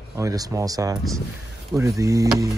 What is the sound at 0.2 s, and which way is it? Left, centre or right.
Speech, centre.